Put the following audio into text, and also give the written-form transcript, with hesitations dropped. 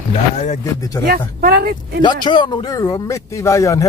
Nei, jeg gidder ikke dette. Ja, bare rett inn Ja, kjør nå du, og midt i veien.